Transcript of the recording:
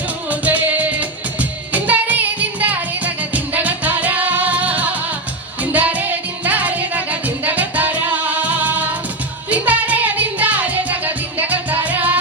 തിന്താരേ തിന്താരേ തക തിന്തകത്താരാ. തിന്താരേ തിന്താരേ തക തിന്തകത്താരാ. തിന്താരേ തിന്താരേ തക തിന്തകത്താരാ.